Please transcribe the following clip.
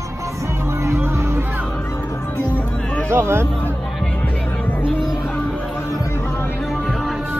What's up, man?